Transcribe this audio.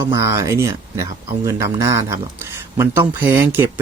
มาไอเนี่ยนะครับเอาเงินนำหน้านะครับ มันต้องแพงเก็บ